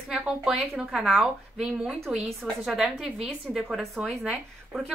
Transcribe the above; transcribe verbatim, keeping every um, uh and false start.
Que me acompanha aqui no canal, vem muito isso, vocês já devem ter visto em decorações, né? Porque